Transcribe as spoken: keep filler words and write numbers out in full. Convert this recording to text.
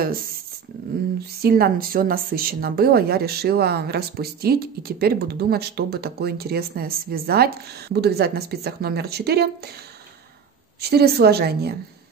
Сильно все насыщенно было, я решила распустить, и теперь буду думать, чтобы такое интересное связать. Буду вязать на спицах номер четыре. четыре сложения.